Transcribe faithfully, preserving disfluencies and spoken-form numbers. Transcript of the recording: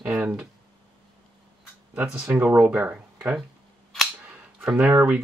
And that's a single row bearing, okay? From there we